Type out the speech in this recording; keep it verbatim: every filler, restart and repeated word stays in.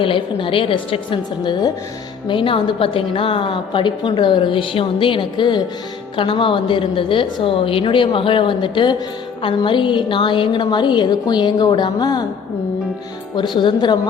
லைஃப்பில் நிறைய ரெஸ்ட்ரிக்ஷன்ஸ் இருந்தது. மெயினாக வந்து பார்த்திங்கன்னா படிப்புன்ற ஒரு விஷயம் வந்து எனக்கு கனவாக வந்து இருந்தது. ஸோ என்னுடைய மகளை வந்துட்டு அந்த மாதிரி நான் ஏங்கின மாதிரி எதுக்கும் ஏங்க விடாமல் ஒரு சுதந்திரமாக.